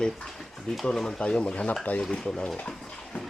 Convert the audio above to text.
Dito naman tayo, maghanap tayo dito ng